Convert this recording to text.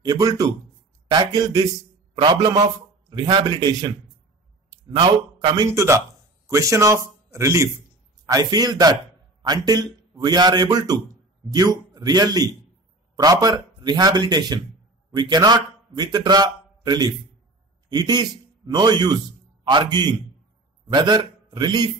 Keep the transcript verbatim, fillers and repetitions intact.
Able to tackle this problem of rehabilitation. Now coming to the question of relief, I feel that until we are able to give really proper rehabilitation, we cannot withdraw relief. It is no use arguing whether relief.